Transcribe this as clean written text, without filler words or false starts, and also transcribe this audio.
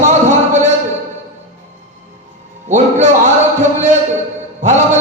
సమాధానము లేదు, ఒంట్లో ఆరోగ్యం లేదు, బలము.